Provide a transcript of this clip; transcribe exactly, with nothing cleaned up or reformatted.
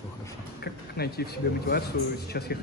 Хорошо. Как найти в себе мотивацию сейчас ехать?